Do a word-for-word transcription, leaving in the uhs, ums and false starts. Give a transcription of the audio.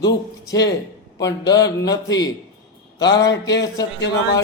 દુઃખ છે પણ ડર નથી, કારણ કે સત્યના.